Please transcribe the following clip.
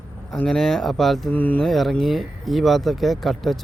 അങ്ങനെ ആ പാലത്തിൽ നിന്ന് ഇറങ്ങി ഈ ഭാഗത്തൊക്കെ കട്ട.